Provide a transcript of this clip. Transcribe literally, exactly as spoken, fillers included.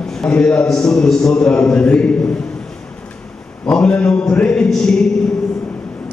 వేలాది స్తుతులు స్తోత్రాలు తండ్రి. మమ్మలను ప్రేమించి.